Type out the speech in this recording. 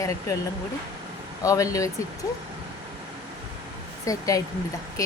ക്യാരറ്റും എല്ലാം കൂടി ഓവനിൽ വെച്ചിട്ട് സെറ്റായിട്ടുണ്ട്. ഇതാ.